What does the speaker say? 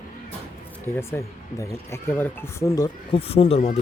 ঠিক আছে? দেখেন একেবারে খুব সুন্দর, খুব সুন্দর মাদি।